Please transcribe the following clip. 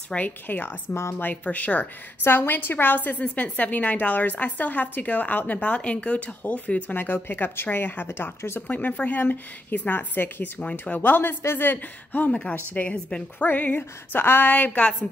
Right? Chaos, mom life for sure. So I went to Rouse's and spent $79. I still have to go out and about and go to Whole Foods when I go pick up Trey. I have a doctor's appointment for him. He's not sick. He's going to a wellness visit. Oh my gosh, today has been cray. So I've got some